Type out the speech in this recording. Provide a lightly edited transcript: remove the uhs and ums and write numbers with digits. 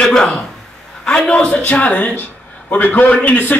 The ground. I know it's a challenge, but we're going in the